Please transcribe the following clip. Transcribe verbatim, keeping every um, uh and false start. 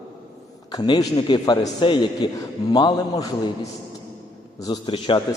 Книжники і фарисеї, які мали можливість зустрічатися.